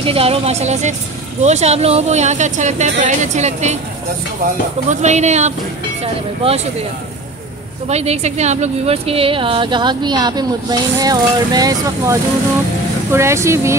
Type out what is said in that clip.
के जा रहा हूँ माशाल्लाह से। गोश्त आप लोगों को यहाँ का अच्छा लगता है, प्राइस अच्छे लगते हैं, तो मुतमईन है आप। चलो भाई बहुत शुक्रिया। तो भाई देख सकते हैं आप लोग व्यूवर्स के ग्राहक भी यहाँ पे मुतमईन है। और मैं इस वक्त मौजूद हूँ कुरैशी।